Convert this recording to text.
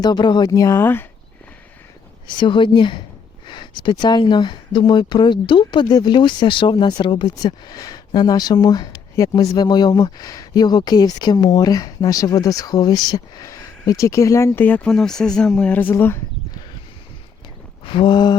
Доброго дня! Сьогодні спеціально, думаю, пройду, подивлюся, що в нас робиться на нашому, як ми звемо його Київське море, наше водосховище. Ви тільки гляньте, як воно все замерзло. Вау!